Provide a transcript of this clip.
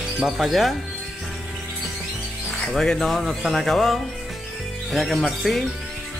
Va para allá. A ver que no están acabados. Mira que es marfil.